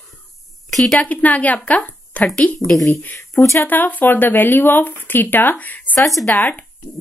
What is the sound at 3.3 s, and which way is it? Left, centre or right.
Speech, left.